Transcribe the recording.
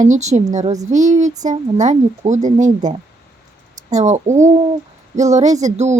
Нічим не розвіюється, вона нікуди не йде. У Вілорезі дуже